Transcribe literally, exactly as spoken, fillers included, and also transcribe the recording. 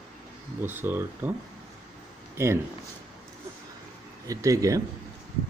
বছৰটো এন। এতেকে।